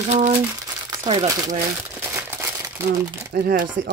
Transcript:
Amazon. Sorry about the glare. It has the